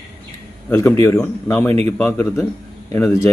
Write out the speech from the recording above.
Welcome to everyone. நாம் இன்றைக்கி பார்க்குறது எனது.